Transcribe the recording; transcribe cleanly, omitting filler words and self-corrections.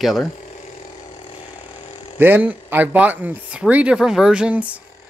Together. Then I've bought in three different versions.